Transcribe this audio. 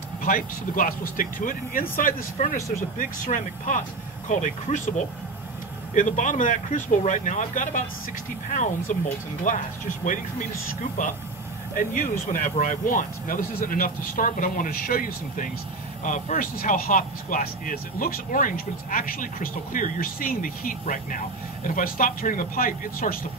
Pipe so the glass will stick to it. And inside this furnace, there's a big ceramic pot called a crucible. In the bottom of that crucible right now, I've got about 60 pounds of molten glass just waiting for me to scoop up and use whenever I want. Now, this isn't enough to start, but I want to show you some things. First is how hot this glass is. It looks orange, but it's actually crystal clear. You're seeing the heat right now. And if I stop turning the pipe, it starts to